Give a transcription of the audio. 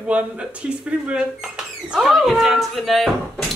1 teaspoon worth. Just cutting it down to the nail.